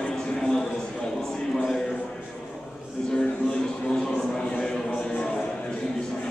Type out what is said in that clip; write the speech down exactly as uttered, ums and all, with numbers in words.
To handle this, but we'll see whether the Zerg really just rolls over right away or whether uh, there's going to be some.